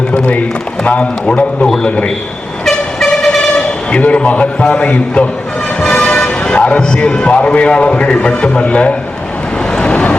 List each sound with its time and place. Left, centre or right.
0.1 s a man's voice: left
1.6 s a man's voice: centre
2.6 s vehicle: centre
3.9 s a man's voice: left
9.7 s vehicle: left